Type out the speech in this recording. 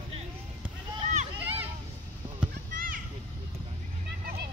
With the diamond.